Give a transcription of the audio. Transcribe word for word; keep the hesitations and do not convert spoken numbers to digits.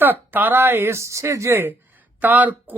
তারা এসছে যে তার।